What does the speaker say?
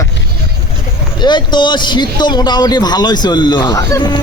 এই তো শীত তো মোটামুটি ভালোই চললো।